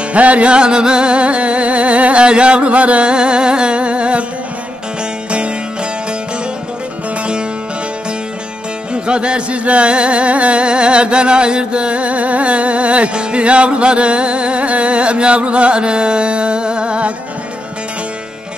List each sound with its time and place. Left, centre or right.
0.1 s music: right
8.9 s music: centre